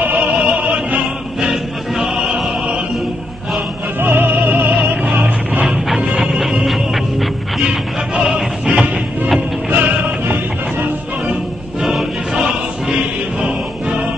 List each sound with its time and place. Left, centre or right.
0.0 s opera: right
0.5 s music: right
1.5 s music: centre
4.0 s music: right
6.5 s music: centre
7.6 s music: centre
9.7 s music: right
11.8 s choir: centre
13.4 s choir: right